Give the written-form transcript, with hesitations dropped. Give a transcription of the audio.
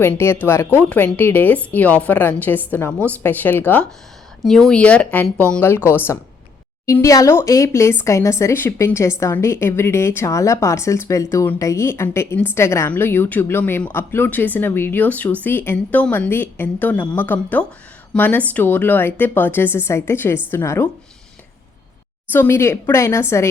20th వరకు 20 days ఈ offer run చేస్తున్నాము, స్పెషల్గా new year and pongal కోసం. ఇండియాలో ఏ ప్లేస్కైనా సరే షిప్పింగ్ చేస్తామండి. ఎవ్రీడే చాలా పార్సల్స్ వెళ్తూ ఉంటాయి. అంటే ఇన్స్టాగ్రామ్లో, యూట్యూబ్లో మేము అప్లోడ్ చేసిన వీడియోస్ చూసి ఎంతోమంది ఎంతో నమ్మకంతో మన స్టోర్లో అయితే పర్చేసెస్ అయితే చేస్తున్నారు. సో మీరు ఎప్పుడైనా సరే.